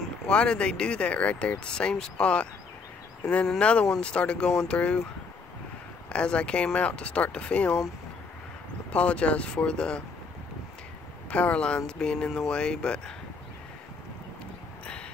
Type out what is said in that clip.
Why did they do that right there at the same spot? And then another one started going through as I came out to start to film. Apologize for the power lines being in the way, but